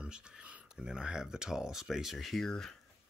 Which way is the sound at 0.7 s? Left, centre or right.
Centre.